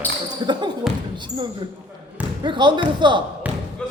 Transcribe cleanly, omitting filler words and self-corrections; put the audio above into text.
대단한 것 같아, 미친놈들. 왜 가운데서 쏴?